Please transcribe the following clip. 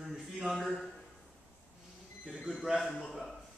Turn your feet under, get a good breath and look up.